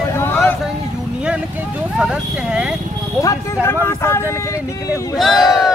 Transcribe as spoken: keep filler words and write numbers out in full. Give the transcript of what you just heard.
कुम्हार संघ यूनियन के जो सदस्य हैं वो विश्वकर्मा विसर्जन के लिए निकले हुए हैं।